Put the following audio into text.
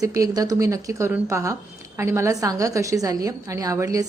Recipe एकदा तुम्ही नक्की करून पहा आणि मला सांगा कशी झाली आहे आणि आवडली.